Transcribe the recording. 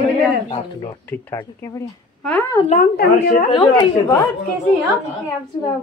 आप सुनाओ, ठीक ठाक? ठीक है, बढ़िया। हाँ, लॉन्ग टाइम के बाद। लॉन्ग टाइम के बाद, कैसे हैं आप? ठीक है, आप सुनाओ।